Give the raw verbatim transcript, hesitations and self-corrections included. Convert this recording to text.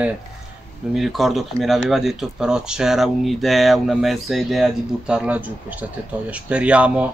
Non mi ricordo chi me l'aveva detto, però c'era un'idea, una mezza idea di buttarla giù questa tettoia. Speriamo.